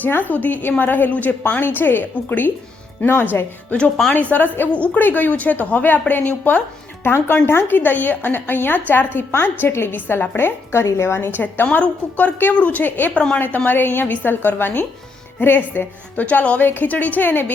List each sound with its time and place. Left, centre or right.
0.0 s a woman's voice: left
3.7 s a woman's voice: left
4.1 s a woman's voice: left
4.7 s a woman's voice: left
5.0 s a woman's voice: left
7.0 s a woman's voice: left
16.2 s a woman's voice: left